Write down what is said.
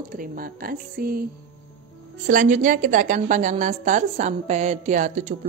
Terima kasih. Selanjutnya kita akan panggang nastar sampai dia 70